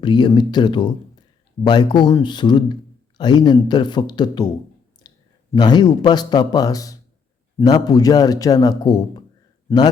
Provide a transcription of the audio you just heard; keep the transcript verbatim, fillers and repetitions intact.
प्रिय मित्र तो, बायकोहून सुहृद आईनंतर फक्त तो. नाही उपास तापास, ना पूजा अर्चा ना कोप, ना.